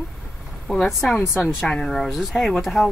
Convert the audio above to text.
Well, that sounds sunshine and roses. Hey, what the hell?